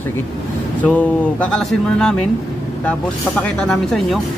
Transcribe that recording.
Sige. So, kakalasin muna namin. Tapos papakita namin sa inyo.